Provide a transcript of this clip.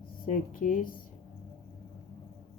8.